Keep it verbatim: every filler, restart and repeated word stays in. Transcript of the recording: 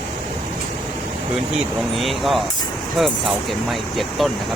พื้นที่ตรงนี้ก็เพิ่มเสาเข็มมาอีกเจ็ดต้นนะครับ